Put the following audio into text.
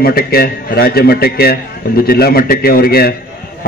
ಮಟ್ಟಕ್ಕೆ, ರಾಜ್ಯ ಮಟ್ಟಕ್ಕೆ, ಒಂದು ಜಿಲ್ಲಾ ಮಟ್ಟಕ್ಕೆ ಅವರಿಗೆ.